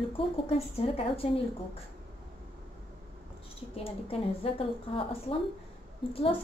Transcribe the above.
الكوك وكنستهلك عاوتاني الكوك. شتي كاينه ديك كنهزها كنلقاها أصلا متلاصقه.